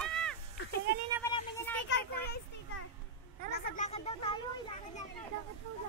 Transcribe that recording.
Kanina pa namin Sticker, kuya, sticker. Lakad-lakad daw tayo. Lakad-lakad. Lakad daw.